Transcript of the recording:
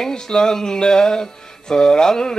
Ängslan är för aldrig.